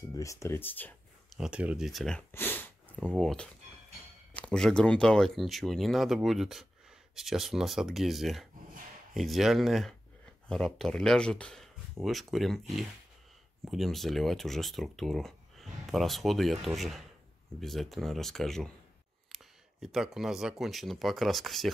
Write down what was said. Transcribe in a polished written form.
230 отвердителя. Вот. Уже грунтовать ничего не надо будет. Сейчас у нас адгезия идеальная. Раптор ляжет, вышкурим и будем заливать уже структуру. По расходу я тоже обязательно расскажу. Итак, у нас закончена покраска всех.